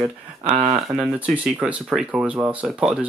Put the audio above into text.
Good. And then the two secrets are pretty cool as well. So Pot of